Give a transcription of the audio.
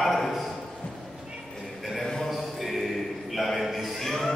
Padres, tenemos la bendición.